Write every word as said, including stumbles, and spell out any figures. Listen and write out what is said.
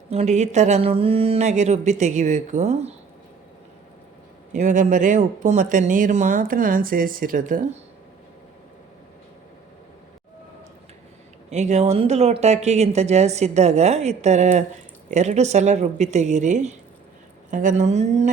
ನೋಡಿ, ಈ ಥರ ನುಣ್ಣಗೆ ರುಬ್ಬಿ ತೆಗಿಬೇಕು. ಇವಾಗ ಬರೀ ಉಪ್ಪು ಮತ್ತು ನೀರು ಮಾತ್ರ ನಾನು ಸೇರಿಸಿರೋದು. ಈಗ ಒಂದು ಲೋಟ ಅಕ್ಕಿಗಿಂತ ಜಾಸ್ತಿ ಇದ್ದಾಗ ಈ ಥರ ಎರಡು ಸಲ ರುಬ್ಬಿ ತೆಗೀರಿ, ಆಗ ನುಣ್ಣಗೆ.